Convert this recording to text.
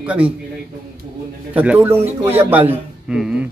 Kami. Sa tulong ni Kuya Bal.